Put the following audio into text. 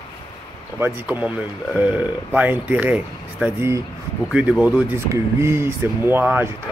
On va dire comment même, par intérêt, c'est-à-dire pour que Debordo dise que oui, c'est moi, je